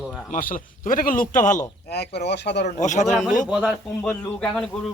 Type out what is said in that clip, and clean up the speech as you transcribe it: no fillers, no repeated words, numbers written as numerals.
মার্শাল্লাহ, তুমি এটা লুকটা ভালো, একবার অসাধারণ। অসাধারণ লোক। বলার কম্বল লুক এখন গরু।